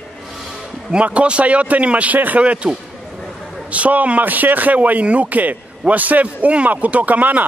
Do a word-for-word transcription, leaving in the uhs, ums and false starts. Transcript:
Makosa yote ni mashekhe wetu, so mashekhe wainuke, wasave umma kutokamana.